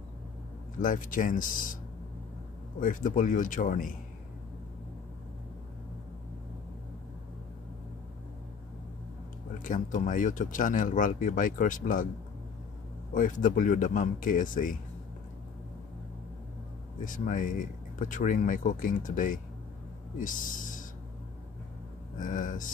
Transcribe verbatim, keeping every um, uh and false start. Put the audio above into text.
Life Change O F W Journey. Welcome to my YouTube channel, Ralphy Bikers Vlog, O F W Dammam K S A. This is my butchering my cooking today is uh,